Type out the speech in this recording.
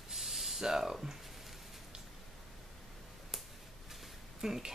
So, okay.